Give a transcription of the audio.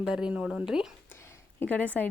ಬರ್ರಿ ನೋಡೋಣ್ರಿ. ಈ ಕಡೆ ಸೈಡ್.